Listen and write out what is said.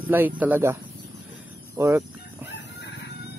Fly talaga or.